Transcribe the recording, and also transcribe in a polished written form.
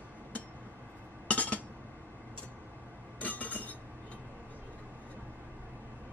(no speech)